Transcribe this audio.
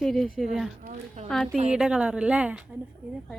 ശരിയാ, ആ തീയുടെ കളറല്ലേ? ഇത്.